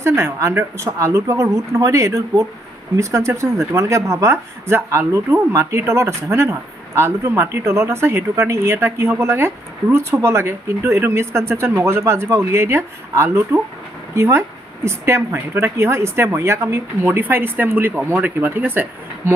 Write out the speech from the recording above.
নাই? আণ্ডাৰ চ' আলুটো আকৌ ৰুট নহয় দেই, এইটো বহুত মিছকনচেপশ্যন আছে। তোমালোকে ভাবা যে আলুটো মাটিৰ তলত আছে, হয়নে নহয়? আলুটো মাটিৰ তলত আছে, সেইটো কাৰণে ই এটা কি হ'ব লাগে? ৰুটছ হ'ব লাগে। কিন্তু এইটো মিছকনচেপশ্যন মগজৰ পৰা আজিৰ পৰা উলিয়াই দিয়া। আলুটো কি হয়? ষ্টেম হয়। এইটো এটা কি হয়? ষ্টেম হয়। ইয়াক আমি মডিফাইড ষ্টেম বুলি কওঁ, মনত ৰাখিবা, ঠিক আছে?